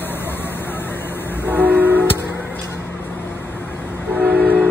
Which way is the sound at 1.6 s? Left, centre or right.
Left.